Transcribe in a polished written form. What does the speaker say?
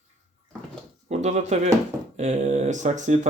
Burada da tabi saksıyı.